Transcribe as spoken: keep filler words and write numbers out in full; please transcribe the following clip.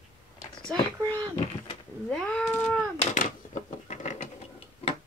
Zachram! Zaram!